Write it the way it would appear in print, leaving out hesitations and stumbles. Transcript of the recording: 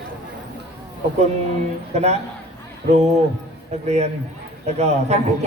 ขอบคุณคณะครูนักเรียน และก็ท่านผู้